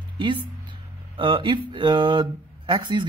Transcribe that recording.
is if x is